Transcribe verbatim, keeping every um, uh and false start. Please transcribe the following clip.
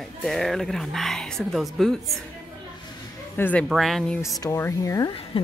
Right there, look at how nice. Look at those boots. This is a brand new store here in